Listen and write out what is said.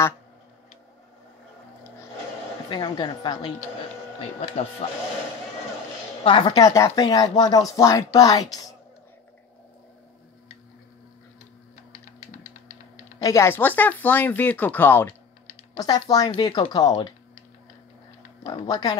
I think I'm gonna finally... Wait, what the fuck? Oh, I forgot that thing has one of those flying bikes! Hey guys, what's that flying vehicle called? What's that flying vehicle called? What kind